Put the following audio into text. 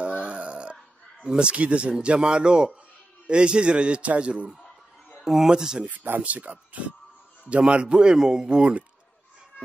Maskiida san Jamaaloo eessa jira jechaa jiruun ummata saniif dhaamsi qabdu. Jamaal bu'ee moo hin buune?